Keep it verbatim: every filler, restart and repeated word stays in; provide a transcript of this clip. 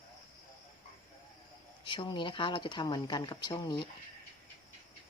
ช่องนี้นะคะ เราจะทำเหมือนกันกับช่องนี้